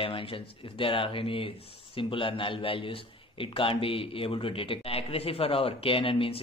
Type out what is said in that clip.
Dimensions. If there are any simple or null values, it can't be able to detect. The accuracy for our KNNMeans